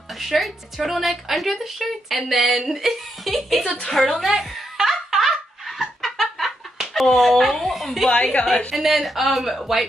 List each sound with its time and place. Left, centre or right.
0.2 s a woman's voice: centre
4.3 s a sound: centre
5.9 s fowl: centre
6.9 s a woman's voice: centre
8.1 s a woman's voice: left
8.7 s a woman's voice: centre